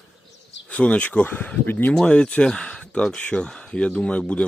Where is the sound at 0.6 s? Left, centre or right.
Left.